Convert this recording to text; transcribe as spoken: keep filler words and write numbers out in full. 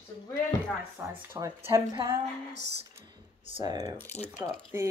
It's a really nice size toy, ten pounds. So we've got the